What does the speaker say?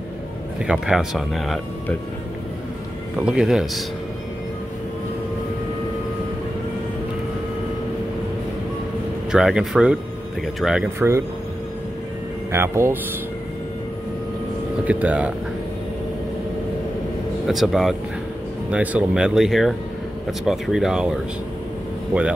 I think I'll pass on that, but look at this. Dragon fruit. They got dragon fruit, apples. Look at that. That's about, nice little medley here. That's about $3. Boy, that